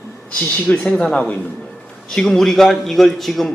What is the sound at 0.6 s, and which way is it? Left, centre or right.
Speech, centre.